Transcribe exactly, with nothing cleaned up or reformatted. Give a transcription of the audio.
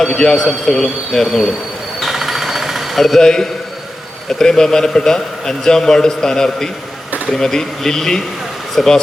വിജയാശംസകളും നേർന്നുകൊള്ളുന്നു. അടുത്തതായി എത്രയും ബഹുമാനപ്പെട്ട അഞ്ചാം വാർഡ് സ്ഥാനാർത്ഥി ശ്രീമതി ലില്ലി സെബാസ്റ്റ്യൻ.